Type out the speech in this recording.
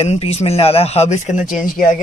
Piece मिलने वाला है। हब इसके अंदर चेंज किया गया।